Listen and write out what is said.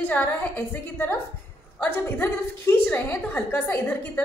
जा रहा है ऐसे की तरफ, और जब इधर की तरफ खींच रहे हैं तो हल्का सा इधर की तरफ।